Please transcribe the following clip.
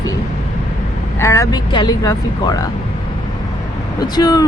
Arabic calligraphy করা, প্রচুর।